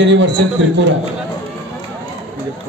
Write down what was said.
Versus Tripura.